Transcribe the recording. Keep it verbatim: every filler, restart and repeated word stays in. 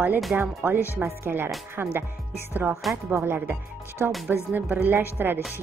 Dam olish maskanlari hamda istirohat bog'larida "Kitob bizni birlashtiradi".